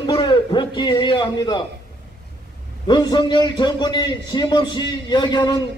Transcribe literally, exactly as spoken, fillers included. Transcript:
정부로 복귀해야 합니다. 윤석열 정권이 쉼없이 이야기하는.